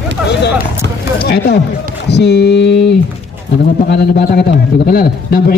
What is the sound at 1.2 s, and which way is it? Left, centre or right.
A man's voice, left.